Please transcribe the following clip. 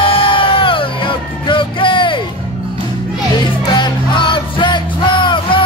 Okie dokie. He spent of 6.